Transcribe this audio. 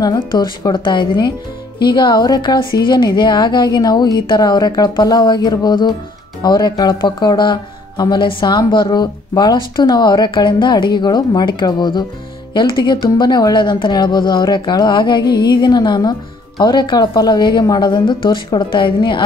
ನಾನು ತೋರಿಸ್ಕೊಡ್ತಾ ಇದ್ದೀನಿ. ಈಗ ಅವರೆಕಾಳು ಸೀಸನ್ ಇದೆ, ಹಾಗಾಗಿ ನಾವು ಈ ಥರ ಅವರೆಕಾಳು ಪಲಾವ್ ಆಗಿರ್ಬೋದು, ಅವರೆಕಾಳು ಪಕೋಡ, ಆಮೇಲೆ ಸಾಂಬಾರು, ಭಾಳಷ್ಟು ನಾವು ಅವರೆಕಾಳಿಂದ ಅಡುಗೆಗಳು ಮಾಡಿಕೊಳ್ಬೋದು. ಹೆಲ್ತಿಗೆ ತುಂಬಾ ಒಳ್ಳೇದಂತಲೇ ಹೇಳ್ಬೋದು ಅವರೆಕಾಳು. ಹಾಗಾಗಿ ಈ ದಿನ ನಾನು ಅವರೆಕಾಳು ಪಲಾವ್ ಹೇಗೆ ಮಾಡೋದೆಂದು ತೋರಿಸ್ಕೊಡ್ತಾ ಇದ್ದೀನಿ.